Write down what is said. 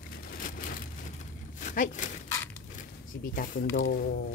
はい。ちびたくんどう。